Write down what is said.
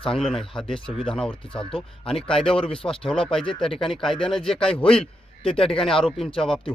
चांगलं नाही. हा देश संविधानावरती चालतो आणि कायद्यावर विश्वास ठेवला पाहिजे. त्या ठिकाणी कायद्यानं जे काही होईल ते त्या ठिकाणी आरोपींच्या बाबतीत.